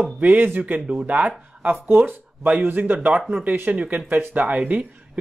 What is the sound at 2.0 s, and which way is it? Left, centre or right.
Speech, right.